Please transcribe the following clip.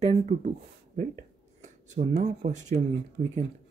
10 to 2, right? So now posterior mean, we can